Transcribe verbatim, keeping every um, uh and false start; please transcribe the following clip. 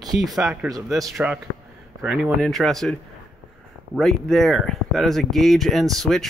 Key factors of this truck, for anyone interested, right there, that is a gauge and switch.